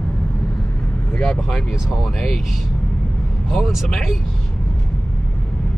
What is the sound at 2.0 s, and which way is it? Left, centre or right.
Speech, centre.